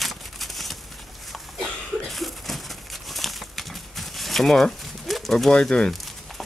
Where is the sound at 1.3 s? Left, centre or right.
Centre.